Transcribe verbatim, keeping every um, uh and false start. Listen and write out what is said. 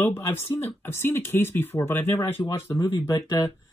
I've seen the I've seen the case before, but I've never actually watched the movie. But uh,